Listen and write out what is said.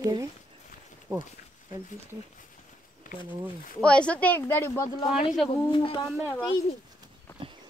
ओ ऐसा तो एक दाड़ी बदला। पानी तो वो काम है।